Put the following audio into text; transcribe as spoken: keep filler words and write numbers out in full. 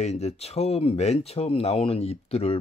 이제 처음 맨 처음 나오는 잎들을.